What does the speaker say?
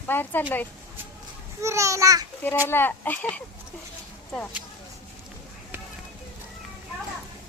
बाहेर चाललोय. फिरायला. फिरायला. चला.